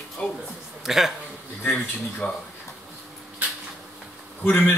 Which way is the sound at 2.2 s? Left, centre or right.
Centre.